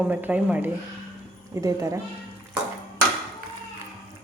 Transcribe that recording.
ಒಮ್ಮೆ ಟ್ರೈ ಮಾಡಿ ಇದೇ ಥರ.